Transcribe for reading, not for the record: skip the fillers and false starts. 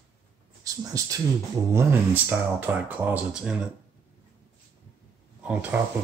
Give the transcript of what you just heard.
This one has two linen style type closets in it on top of